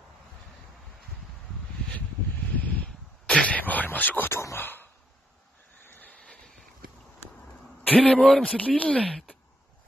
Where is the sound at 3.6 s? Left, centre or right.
Left.